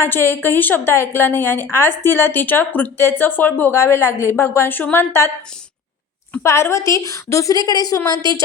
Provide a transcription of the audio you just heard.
माझे एकही शब्द ऐकला नाही आणि आज तिला तिच्या कृत्याचं फळ भोगावे लागले. भगवान शिव म्हणतात, पार्वती, दुसरीकडे सुमंतीच्या.